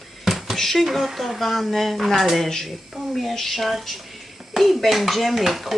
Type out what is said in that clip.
Przygotowane należy pomieszać i będziemy.